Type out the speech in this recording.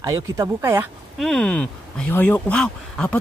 Ayo kita buka ya. Ayo, ayo. Wow, apa